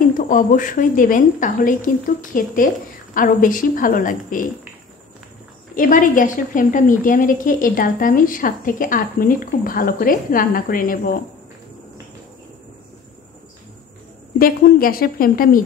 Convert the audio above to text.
কিন্তু অবশ্যই দেবেন, তাহলেই কিন্তু খেতে আরও বেশি ভালো লাগবে। এবারে গ্যাসের ফ্লেমটা মিডিয়ামে রেখে এই ডালটা আমি 7 থেকে 8 মিনিট খুব ভালো করে রান্না করে নেব। দেখুন গ্যাসের ফ্লেমটা